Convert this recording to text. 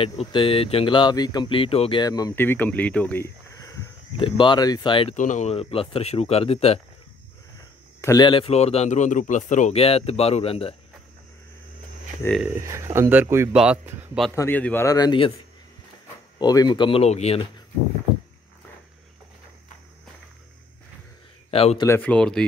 اتے جنگلا وی کمپلیٹ ہو گیا، ممٹی وی کمپلیٹ ہو گئی تے باہر والی سائیڈ توں نا ہن پلستر شروع کر دتا اے۔ تھلے والے فلور دا اندروں اندروں پلستر ہو گیا اے تے باہروں رہندا اے۔ تے اندر کوئی باتھاں دیاں دیواراں رہندیاں سی، اوہ وی مکمل ہو گئیاں نیں۔ ایہہ اتلے فلور دی۔